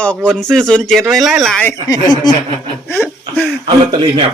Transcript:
ออกบนซื้อ07ไว้หลาย เอาลอตเตอรี่แม่